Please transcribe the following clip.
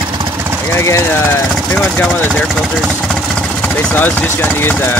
I gotta get, if anyone's got one of those air filters, basically I was just gonna use a